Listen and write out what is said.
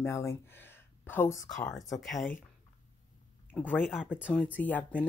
Mailing postcards, okay? Great opportunity. I've been